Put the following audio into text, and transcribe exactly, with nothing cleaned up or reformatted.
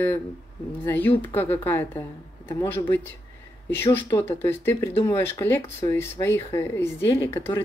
Не знаю, юбка какая-то, это может быть еще что-то. То есть ты придумываешь коллекцию из своих изделий, которые